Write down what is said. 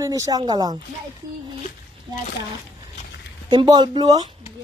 In the Shangalang. Not TV. In bulb blow?